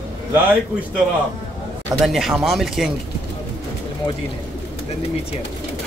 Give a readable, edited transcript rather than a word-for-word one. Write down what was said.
Like واشتراك. هذني حمام ال king. المودينا ذني 200.